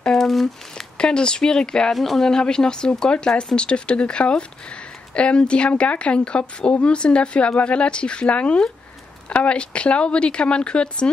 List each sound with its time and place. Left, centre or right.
0.2 s crumpling: centre
0.9 s speech: left
1.9 s speech: centre
2.2 s speech: centre